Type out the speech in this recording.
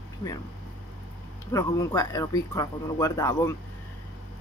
Più o meno. Però comunque ero piccola quando lo guardavo.